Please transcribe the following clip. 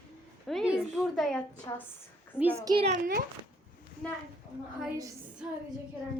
Öyle mi? Biz burada yatacağız. Biz Kerem'le Nerede? Hayır, sadece Kerem.